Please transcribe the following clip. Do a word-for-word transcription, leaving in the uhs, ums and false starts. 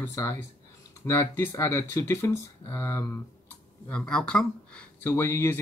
Size. Now these are the two different um, um, outcome. So when you're using